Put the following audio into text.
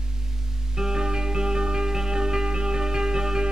(no speech)